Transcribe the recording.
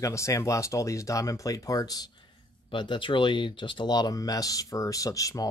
Going to sandblast all these diamond plate parts, but that's really just a lot of mess for such small